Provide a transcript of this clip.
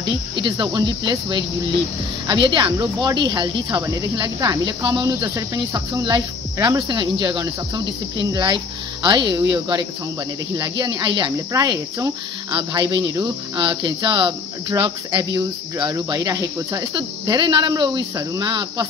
It is the only place where you live. अब यदि हाम्रो बडी हेल्दी छ भनेदेखि लागि त हामीले कमाउनु जसरी पनि सक्छौँ, लाइफ राम्रोसँग इन्जोय गर्न सक्छौँ, डिसिप्लिन लाइफ है उयो गरेको छौँ भनेदेखि लागि। अनि अहिले हामीले प्रायः हेर्छौँ भाइ बहिनीहरू के भन्छ ड्रग्स एब्युजहरू भइरहेको छ, यस्तो धेरै नराम्रो उयसहरूमा।